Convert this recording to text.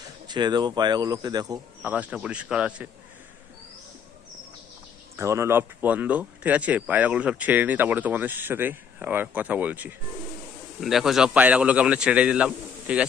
ছেড়ে দেবো পায়রাগুলোকে। দেখো আকাশটা পরিষ্কার আছে, এখনো লফট বন্ধ, ঠিক আছে। পায়রাগুলো সব ছেড়ে নিই, তারপরে তোমাদের সাথে আবার কথা বলছি। দেখো সব পায়রাগুলোকে আমরা ছেড়ে দিলাম, ঠিক আছে।